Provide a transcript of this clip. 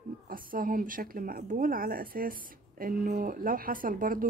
قصاهم بشكل مقبول على أساس انه لو حصل برضو.